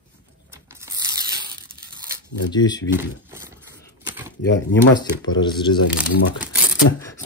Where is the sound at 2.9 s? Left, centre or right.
Centre.